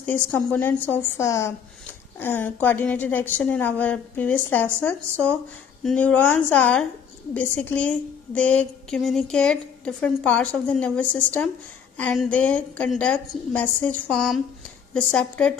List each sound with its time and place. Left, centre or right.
0.0 s a woman's voice: centre